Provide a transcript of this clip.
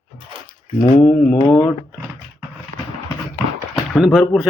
मूंग, मोठ आणि भरपूर.